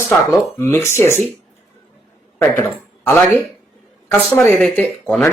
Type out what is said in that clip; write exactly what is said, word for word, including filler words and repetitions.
Stock లో mix చేసి పెట్టడం. అలాగే కస్టమర్ ఏదైతే కొనడం.